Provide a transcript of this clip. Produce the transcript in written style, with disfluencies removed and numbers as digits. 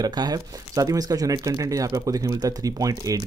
रखा है। साथ ही में इसका जो नेट कंटेंट है यहाँ पे आपको देखने मिलता है 3.8।